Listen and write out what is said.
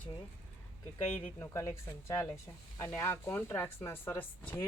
છે કે કઈ રીતનું કલેક્શન ચાલે છે. અને આ કોન્ટ્રાસ્ટમાં સરસ.